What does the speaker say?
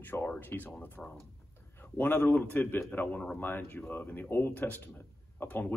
Charge. He's on the throne. One other little tidbit that I want to remind you of in the Old Testament upon which